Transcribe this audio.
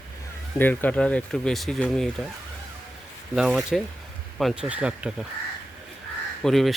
1.5 কাঠার একটু বেশি জমি এটা। দাম আছে 50 লাখ টাকা। পরিবেশ।